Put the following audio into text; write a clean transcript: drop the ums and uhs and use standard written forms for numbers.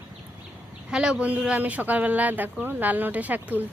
Hello বন্ধুরা, আমি সকালবেলা দেখো লাল নোটে শাক তুলছি।